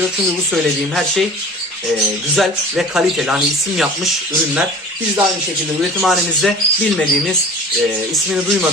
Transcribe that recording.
Çünkü bu söylediğim her şey güzel ve kaliteli. Hani isim yapmış ürünler. Biz de aynı şekilde üretimhanemizde bilmediğimiz, ismini duymadığımız